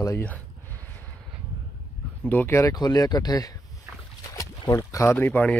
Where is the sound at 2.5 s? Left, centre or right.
Left.